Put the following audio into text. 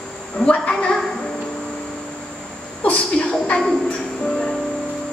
وأنا أصبح أنت.